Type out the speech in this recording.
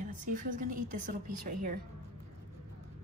Let's see if he's gonna eat this little piece right here.